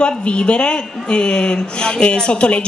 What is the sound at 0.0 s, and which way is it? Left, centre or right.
A woman's voice, left.